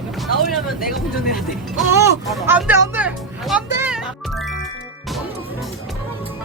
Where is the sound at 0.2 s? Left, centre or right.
Centre.